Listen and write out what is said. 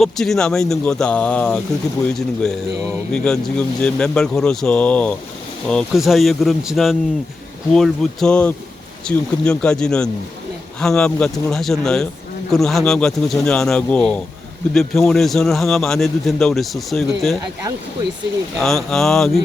껍질이 남아 있는 거다. 그렇게 보여지는 거예요. 네. 그러니까 지금 이제 맨발 걸어서 그 사이에 그럼 지난 9월부터 지금 금년까지는 항암 같은 걸 하셨나요? 그런 항암 같은 거 전혀 안 하고. 근데 병원에서는 항암 안 해도 된다고 그랬었어요, 그때? 네, 안 크고 있으니까.